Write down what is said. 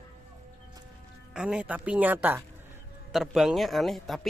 Aneh tapi nyata. Terbangnya aneh tapi.